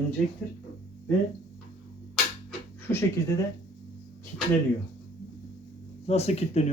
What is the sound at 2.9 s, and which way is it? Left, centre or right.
Speech, centre.